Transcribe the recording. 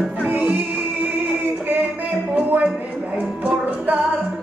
Y que me puede ya importar.